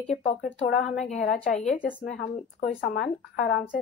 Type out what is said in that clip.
देखिए पॉकेट थोड़ा हमें गहरा चाहिए जिसमें हम कोई सामान आराम से।